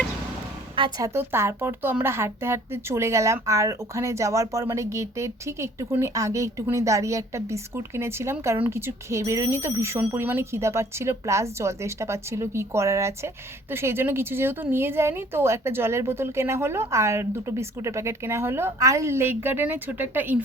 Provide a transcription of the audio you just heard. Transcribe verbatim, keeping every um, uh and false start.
আচ্ছা, তো তারপর তো আমরা হাঁটতে হাঁটতে চলে গেলাম। আর ওখানে যাওয়ার পর মানে গেটের ঠিক একটুখানি আগে একটুখানি দাঁড়িয়ে একটা বিস্কুট কিনেছিলাম, কারণ কিছু খেয়ে বেরোয়নি তো ভীষণ পরিমাণে খিদা পাচ্ছিলো, প্লাস জল তেষ্টা পাচ্ছিলো, কী করার আছে। তো সেই জন্য কিছু যেহেতু নিয়ে যায়নি, তো একটা জলের বোতল কেনা হলো আর দুটো বিস্কুটের প্যাকেট কেনা হলো। আর লেক গার্ডেনে ছোটো একটা।